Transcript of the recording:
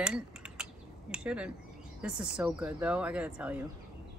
You shouldn't. This is so good though, I gotta tell you.